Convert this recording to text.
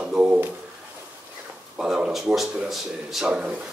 Palabras vuestras saben a lo que.